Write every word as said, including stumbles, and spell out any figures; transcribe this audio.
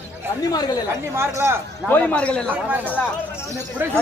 கன்னிமார்கள் எல்லாம் கன்னிமார்களா கோயிமார்கள் எல்லாம். என்னை புடை.